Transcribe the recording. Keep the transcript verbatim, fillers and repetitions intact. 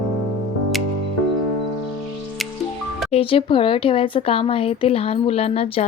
हे जे फळं ठेवायचं काम आहे ते लहान मुलांना जास्त.